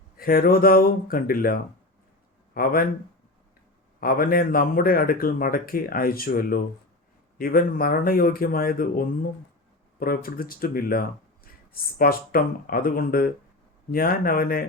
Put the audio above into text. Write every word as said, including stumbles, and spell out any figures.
ഹെരോദാവും കണ്ടില്ല. അവൻ അവനെ നമ്മുടെ അടുക്കൽ മടക്കി അയച്ചുവല്ലോ. ഇവൻ മരണയോഗ്യമായത് ഒന്നും പ്രവർത്തിച്ചിട്ടുമില്ല സ്പഷ്ടം. അതുകൊണ്ട് ഞാൻ അവനെ.